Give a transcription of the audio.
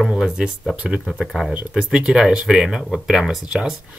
Формула здесь абсолютно такая же. То есть ты теряешь время вот прямо сейчас.